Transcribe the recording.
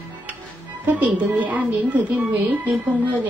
Các tỉnh từ Nghệ An đến Thừa Thiên Huế đêm không mưa, ngày.